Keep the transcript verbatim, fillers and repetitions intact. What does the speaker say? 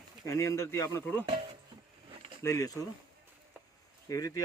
એની અંદરથી આપણે થોડું લઈ લઈશું. એવી રીતે.